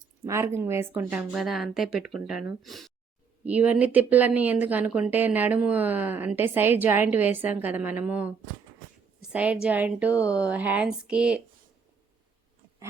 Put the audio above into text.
Marking వేసుకుంటాం కదా, అంతే పెట్టుకుంటాను. ఇవన్నీ తిప్పలన్నీ ఎందుకు అనుకుంటే నడుము అంటే సైడ్ జాయింట్ వేసాం కదా మనము, సైడ్ జాయింట్ హ్యాండ్స్కి.